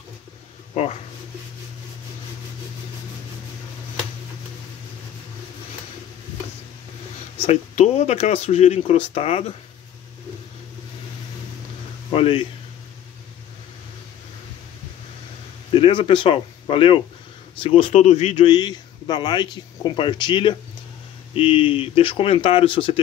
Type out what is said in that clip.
Ó. Sai toda aquela sujeira encrostada. Olha aí. Beleza, pessoal? Valeu. Se gostou do vídeo aí, dá like, compartilha e deixa um comentário se você tem.